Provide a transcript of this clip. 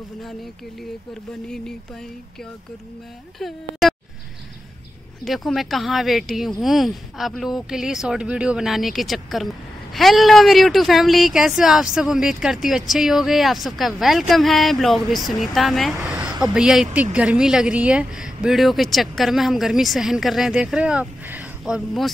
बनाने के लिए, पर बन ही नहीं पाई, क्या करूं मैं। देखो मैं कहाँ बैठी हूँ आप लोगों के लिए शॉर्ट वीडियो बनाने के चक्कर में। हेलो मेरी यूट्यूब फैमिली, कैसे हो आप सब? उम्मीद करती हूँ अच्छे ही हो गए। आप सबका welcome है ब्लॉग विद सुनीता में। और भैया इतनी गर्मी लग रही है, वीडियो के चक्कर में हम गर्मी सहन कर रहे हैं, देख रहे हो आप। और मौसम।